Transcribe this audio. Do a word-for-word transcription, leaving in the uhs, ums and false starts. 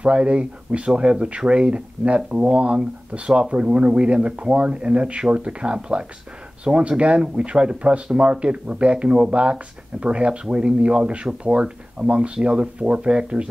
Friday, we still have the trade net long, the soft red winter wheat and the corn, and net short the complex. So once again, we try to press the market. We're back into a box and perhaps waiting the August report amongst the other four factors.